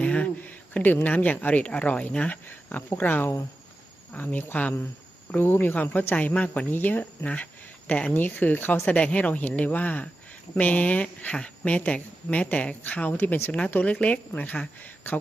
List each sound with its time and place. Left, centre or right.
0.0 s a sound: centre
0.9 s a woman's voice: left
9.0 s a woman's voice: centre